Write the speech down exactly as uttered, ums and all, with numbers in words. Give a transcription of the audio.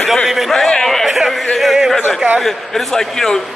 Don't even know. Right, right, right, Hey, what's up, guy? And it's like, you know,